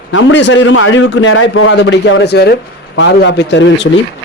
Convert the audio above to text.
நம்முடைய சரீரமும் அழிவுக்கு நேராய் போகாதபடிக்கு அவர் செய்வார், பாதுகாப்பை தருவேன்னு சொல்லி.